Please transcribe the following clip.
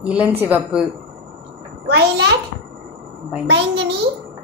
இளஞ்சிவப்பு. வயலட், பைங்கனி.